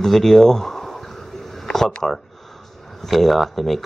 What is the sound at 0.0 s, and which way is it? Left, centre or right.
Speech, centre.